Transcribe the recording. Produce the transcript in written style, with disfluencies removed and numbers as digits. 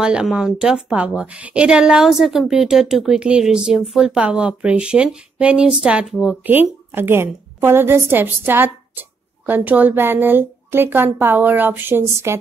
Amount of power. It allows a computer to quickly resume full power operation when you start working again. Follow the steps. Start control panel, click on power options.